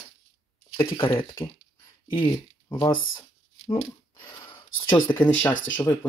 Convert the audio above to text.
такі каретки, і у вас, ну, случилось таке нещастя, що ви по